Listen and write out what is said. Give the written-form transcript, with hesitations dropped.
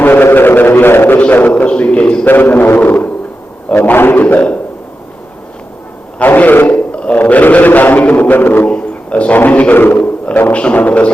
ದೆಹಲಿಯ ಅಧ್ಯಕ್ಷರಾದಂಥ ಶ್ರೀ ಕೆ ಚಿತ್ತರಂಜನ್ ಅವರು ಮಾಡಲಿಕ್ಕಿದ್ದಾರೆ. ಹಾಗೆ ಬೇರೆ ಬೇರೆ ಧಾರ್ಮಿಕ ಮುಖಂಡರು, ಸ್ವಾಮೀಜಿಗಳು, ರಾಮಕೃಷ್ಣ ಮಠದ.